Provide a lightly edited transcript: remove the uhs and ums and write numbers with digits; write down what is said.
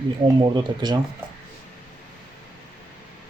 Bir onboard'a takacağım.